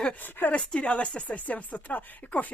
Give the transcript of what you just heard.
Растерялася совсем с утра. И кофе.